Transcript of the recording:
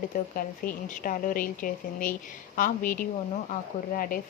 కలిసి ఇన్స్టాలో రీల్ చేసింది. ఆ వీడియోను ఆ కుర్రాడే.